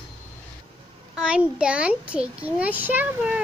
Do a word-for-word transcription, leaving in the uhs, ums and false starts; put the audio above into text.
I'm done taking a shower.